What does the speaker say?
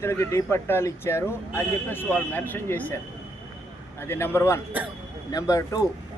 రైతులకి డీ పట్టాలు ఇచ్చారు అని చెప్పేసి వాళ్ళు మెన్షన్ చేశారు. అది నెంబర్ 1. నెంబర్ 2,